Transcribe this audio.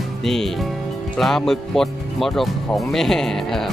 นี่ ปลาหมึกบดมรดกของแม่